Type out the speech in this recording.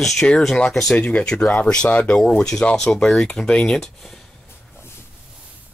Chairs, and like I said, you've got your driver's side door, which is also very convenient.